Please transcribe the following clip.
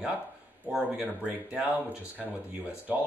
up, or are we going to break down, which is kind of what the US dollar